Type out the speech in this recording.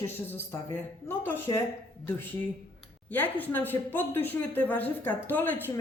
Jeszcze zostawię. No to się dusi. Jak już nam się poddusiły te warzywka, to lecimy.